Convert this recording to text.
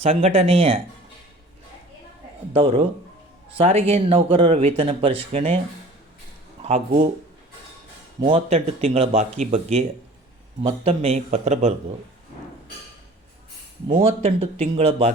ಸಂಘಟನೆಯದವರು ಸಾರಿಗೆ ನೌಕರರ ವೇತನ ಪರಿಷ್ಕರಣೆ ಹಾಗೂ 38 ತಿಂಗಳ ಬಾಕಿ ಬಗ್ಗೆ ಮತ್ತೊಮ್ಮೆ ಪತ್ರ ಬರೆದು 38 ತಿಂಗಳ ಬಾಕಿ.